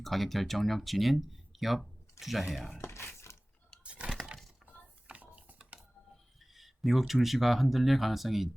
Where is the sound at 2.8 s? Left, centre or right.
Left.